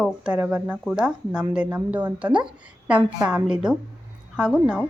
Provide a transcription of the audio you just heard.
ಹೋಗ್ತಾ ಇರೋ ವರ್ಣ ಕೂಡ ನಮ್ಮದೇ. ನಮ್ಮದು ಅಂತಂದರೆ ನಮ್ಮ ಫ್ಯಾಮ್ಲಿದು ಹಾಗೂ ನಾವು.